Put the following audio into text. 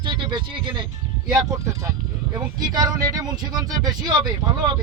চাইতে বেশি এখানে ইয়া করতে চাই। এবং কি কারণে এটা মুন্সিগঞ্জে বেশি হবে, ভালো হবে।